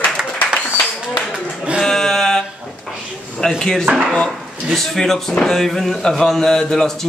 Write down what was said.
Ik hier zo de sfeer op zijn duiven van de Lost.